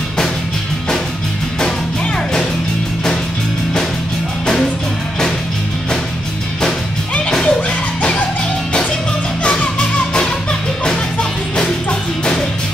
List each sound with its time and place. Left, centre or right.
7.2 s music: centre
9.4 s music: left